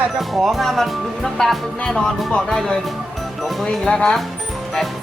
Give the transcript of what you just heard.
เจ้าของอะมาดูน้ำตาซึมแน่นอนผมบอกได้เลย หลงตัวเองอีกแล้วครับแต่